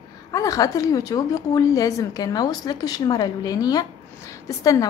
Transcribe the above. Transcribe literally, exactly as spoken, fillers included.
على خاطر اليوتيوب يقول لازم كان ما وصلكش المرة الأولانية تستنى.